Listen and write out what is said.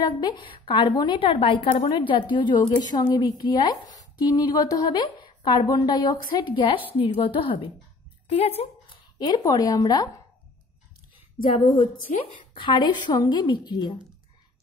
রাখবে, কার্বনেট আর বাইকার্বনেট জাতীয় যৌগের সঙ্গে বিক্রিয়ায় কি নির্গত হবে? Carbon dioxide gas নির্গত হবে। ঠিক আছে, এরপরে আমরা যাব হচ্ছে ক্ষারের সঙ্গে বিক্রিয়া।